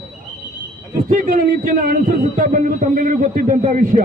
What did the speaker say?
ತುಷ್ಟೀಕರಣ ನೀತಿಯನ್ನು ಅನುಸರಿಸುತ್ತಾ ಬಂದಿದ್ದು ತಮ್ಮೆಲ್ಲರಿಗೂ ಗೊತ್ತಿದ್ದಂತಹ ವಿಷಯ.